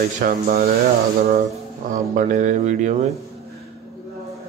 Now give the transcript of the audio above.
शानदार है। अगर आप बने रहे वीडियो में।